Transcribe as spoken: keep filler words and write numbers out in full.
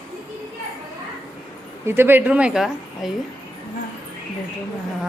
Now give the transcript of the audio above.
इथे बेडरूम आहे का आई? बेडरूम हा.